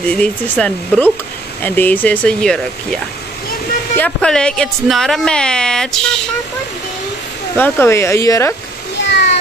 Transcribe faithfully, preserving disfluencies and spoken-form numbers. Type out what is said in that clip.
Dit is een broek en deze is een jurk, ja. Je hebt gelijk, it's not a match. Mama, voor deze. Welke wil je? Een jurk? Ja.